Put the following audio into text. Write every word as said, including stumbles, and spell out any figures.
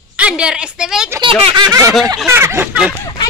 Underestimate.